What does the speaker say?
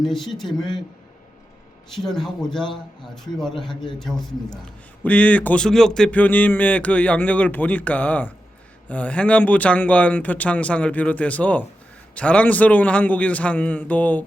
시스템을 실현하고자 출발을 하게 되었습니다. 우리 고승혁 대표님의 그 약력을 보니까 행안부 장관 표창상을 비롯해서 자랑스러운 한국인 상도